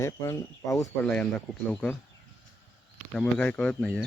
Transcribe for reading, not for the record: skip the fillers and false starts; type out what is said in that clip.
पण पाऊस पडला यंदा खूप लवकर, त्यामुळे काही कळत नाही आहे.